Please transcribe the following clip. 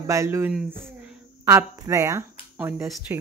Balloons up there on the string.